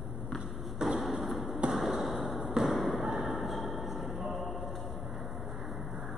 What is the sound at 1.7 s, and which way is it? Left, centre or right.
Basketball bounce, centre.